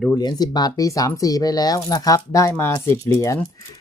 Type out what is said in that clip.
ดูเหรียญ10 บาทปี 34 ไปแล้วนะครับ ได้มา 10 เหรียญ